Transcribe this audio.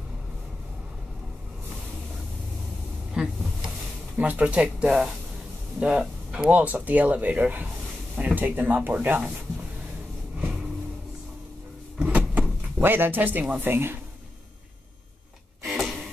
You must protect the walls of the elevator when you take them up or down. Wait, I'm testing one thing.